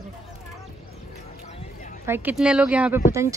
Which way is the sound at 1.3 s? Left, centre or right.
Left.